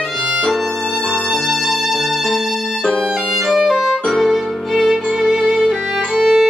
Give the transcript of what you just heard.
(no speech)